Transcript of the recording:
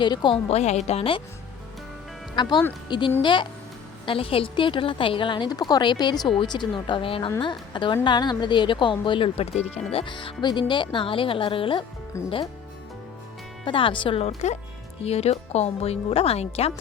ഒരു കോംബോ ആയിട്ടാണ്. അപ്പം ഇതിന്റെ നല്ല ഹെൽത്തി ആയിട്ടുള്ള തൈകളാണ്. ഇതിപ്പോൾ കുറേ പേര് ചോദിച്ചിരുന്നു കേട്ടോ വേണമെന്ന്, അതുകൊണ്ടാണ് നമ്മളിത് ഈ ഒരു കോംബോയിൽ ഉൾപ്പെടുത്തിയിരിക്കുന്നത്. അപ്പോൾ ഇതിന്റെ 4 കളറുകൾ ഉണ്ട്. അപ്പോൾ അത് ആവശ്യമുള്ളവർക്ക് ഈ ഒരു കോംബോയും കൂടെ വാങ്ങിക്കാം.